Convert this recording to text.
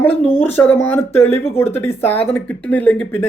നമ്മൾ 100% തെളിവ് കൊടുത്തിട്ട് ഈ സാധനം കിട്ടണില്ലെങ്കിൽ പിന്നെ.